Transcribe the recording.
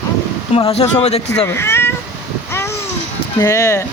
তোমার হাসি সবাই দেখতে যাবে। হ্যাঁ।